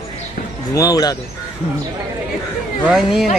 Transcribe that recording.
धुआं उड़ा दो। नहीं।